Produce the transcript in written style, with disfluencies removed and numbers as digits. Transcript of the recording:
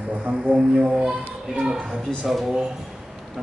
그 항공료 이런 거 다 비싸고.